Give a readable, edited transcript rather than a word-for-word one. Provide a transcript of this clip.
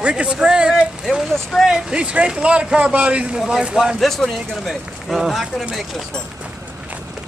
We can scrape. It was a scrape. He scraped a lot of car bodies in his lifetime. This one ain't gonna make. He's not gonna make this one.